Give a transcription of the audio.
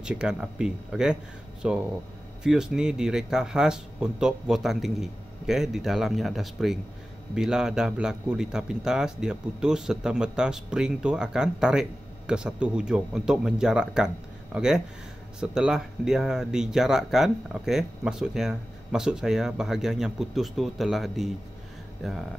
Percikan api. Okey. So fuse ni direka khas untuk voltan tinggi. Okey, di dalamnya ada spring. Bila dah berlaku litar pintas, dia putus, serta-merta spring tu akan tarik ke satu hujung untuk menjarakkan. Okey. Setelah dia dijarakkan, okey, maksud saya bahagian yang putus tu telah